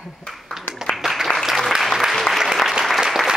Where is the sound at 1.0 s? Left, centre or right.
Centre.